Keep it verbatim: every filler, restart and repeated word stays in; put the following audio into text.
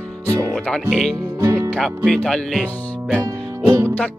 Sådan är kapitalismen. Och tack.